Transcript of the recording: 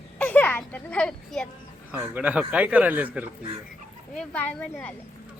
आता लावते. अवघड आहे. काय करायलेस कर तुझे? मी बाळ बनवाले.